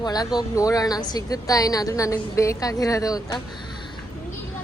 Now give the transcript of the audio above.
ಒಳಗೋಗಿ ನೋಡೋಣ, ಸಿಗುತ್ತಾ ಏನಾದರೂ ನನಗೆ ಬೇಕಾಗಿರೋದು ಅಂತ.